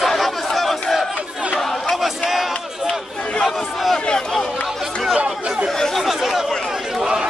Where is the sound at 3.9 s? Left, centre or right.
Centre.